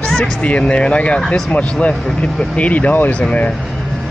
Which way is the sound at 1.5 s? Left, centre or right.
Left.